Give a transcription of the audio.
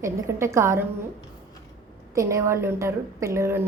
ఎందుకంటే కారం తినేవాళ్ళు ఉంటారు, పిల్లలు.